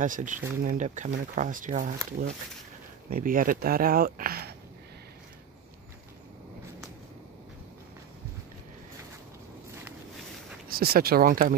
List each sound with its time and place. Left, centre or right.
0.0 s speech: right
3.1 s speech: right
10.7 s speech: right